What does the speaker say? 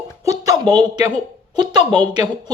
호떡 먹어볼게. 호떡 먹어볼게.